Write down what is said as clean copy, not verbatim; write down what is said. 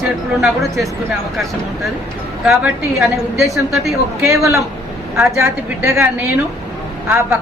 చేర్పులున్నా కూడా చేసుకునే అవకాశం ఉంటుంది. కాబట్టి అనే ఉద్దేశంతో కేవలం ఆ జాతి బిడ్డగా నేను ఆ.